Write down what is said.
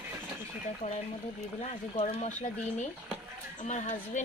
তো সেটা কড়াইয়ের মধ্যে দিয়ে দিলাম। আজকে গরম মশলা দিইনি, আমার হাজবেন্ড।